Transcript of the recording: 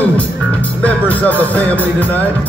Members of the family tonight.